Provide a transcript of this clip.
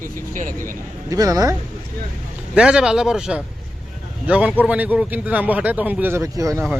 250 টাকা দিবে না। দিবে না? না, দেখা যাবে, আল্লাহ ভরসা। যখন কোরবানি গরু কিনতে নামবো হাটে, তখন বোঝা যাবে কি হয় না হয়।